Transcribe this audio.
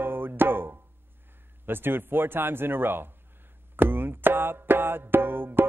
Do. Let's do it 4 times in a row. Gun ta pa do go.